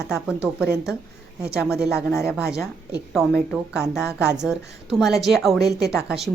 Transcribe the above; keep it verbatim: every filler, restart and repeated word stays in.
आता आपण तोपर्यंत ह्याच्यामध्ये लागणाऱ्या भाज्या, एक टोमॅटो, कांदा, गाजर, तुम्हाला जे आवडेल ते टाका.